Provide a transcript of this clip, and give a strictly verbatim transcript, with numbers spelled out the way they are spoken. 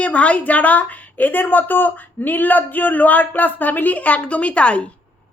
ভাই যারা এদের মতো নির্লজ্জ lower class family, একদমই তাই।